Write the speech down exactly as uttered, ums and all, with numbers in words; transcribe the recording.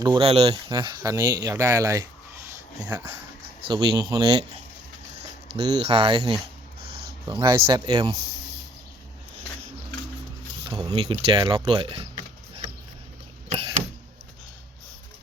ดูได้เลยนะคันนี้อยากได้อะไร นี่ฮะ สวิงพวกนี้ หรือขายนี่ ของไทย แซด เอ็ม โอ้โหมีกุญแจล็อกด้วย